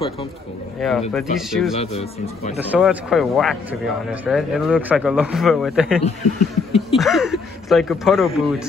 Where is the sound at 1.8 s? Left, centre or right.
Left.